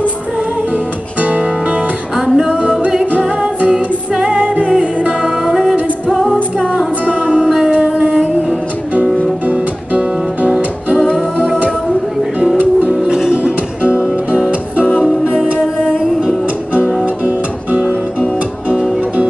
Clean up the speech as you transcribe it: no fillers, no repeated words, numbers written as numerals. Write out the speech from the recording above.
Stay. I know because he said it all in his postcards from LA. Oh, from LA.